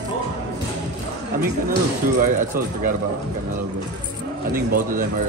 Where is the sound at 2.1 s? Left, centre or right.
Right.